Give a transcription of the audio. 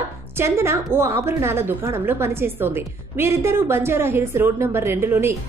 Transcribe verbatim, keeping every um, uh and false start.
చందన ఓ ఆభరణాల దుకాణంలో పనిచేస్తోంది. వీరిద్దరూ బంజారా hills road number రెండులోని